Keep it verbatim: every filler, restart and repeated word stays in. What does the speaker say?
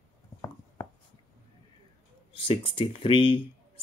sixty-three.